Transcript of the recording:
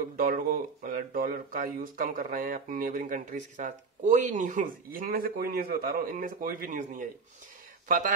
Dollar को, मतलब dollar का यूज कम कर रहे हैं अपनी नेबरिंग कंट्रीज के साथ। कोई न्यूज, इनमें से कोई न्यूज बता रहा हूँ, इनमें से कोई भी न्यूज नहीं आई। पता।